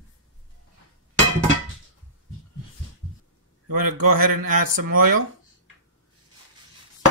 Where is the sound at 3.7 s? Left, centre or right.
Right.